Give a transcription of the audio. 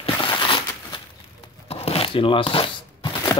Mesin las.